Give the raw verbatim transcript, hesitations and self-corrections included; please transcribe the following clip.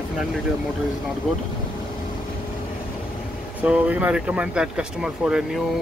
Definitely the motor is not good. So we're gonna recommend that customer for a new.